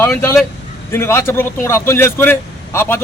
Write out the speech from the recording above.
భావించాలి. దీన్ని రాష్ట్ర ప్రభుత్వం కూడా అర్థం చేసుకుని ఆ పద్ధతి.